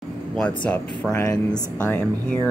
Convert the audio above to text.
What's up, friends? I am here.